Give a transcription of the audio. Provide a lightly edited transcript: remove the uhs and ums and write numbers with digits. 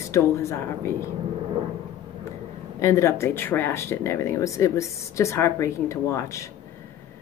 Stole his RV. Ended up they trashed it and everything. It was just heartbreaking to watch.